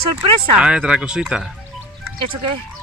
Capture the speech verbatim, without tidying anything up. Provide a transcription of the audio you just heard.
Sorpresa. Ah, otra cosita. ¿Esto qué es?